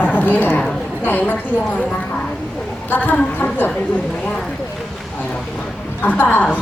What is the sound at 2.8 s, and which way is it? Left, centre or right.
Speech, left.